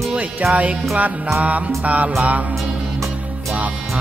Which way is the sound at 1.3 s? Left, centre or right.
Right.